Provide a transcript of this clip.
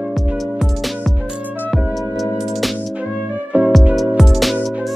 (no speech)